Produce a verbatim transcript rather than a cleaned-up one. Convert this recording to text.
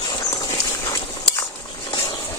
(no speech)